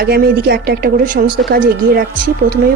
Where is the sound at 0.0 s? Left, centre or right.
Right.